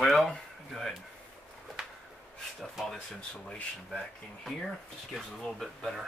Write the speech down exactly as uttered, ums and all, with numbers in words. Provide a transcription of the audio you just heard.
Well, go ahead and stuff all this insulation back in here. Just gives it a little bit better.